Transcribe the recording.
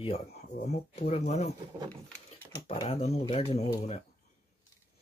E ó, vamos pôr agora a parada no lugar de novo, né?